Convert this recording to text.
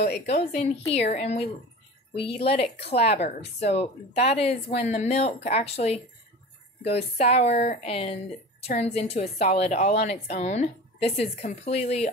It goes in here and we let it clabber. So that is when the milk actually goes sour and turns into a solid all on its own. This is completely